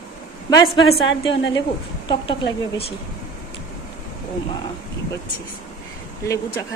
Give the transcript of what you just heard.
বাস বাস, আর দেও না লেবু, টক টক লাগবে বেশি। ও মা, কি করছিস? লেবু চা।